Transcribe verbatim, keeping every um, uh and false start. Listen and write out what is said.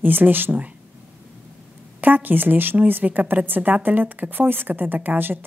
Излишно е. Как излишно, извика председателят, какво искате да кажете?